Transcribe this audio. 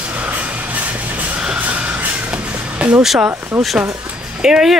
No shot, no shot. Hey, right here.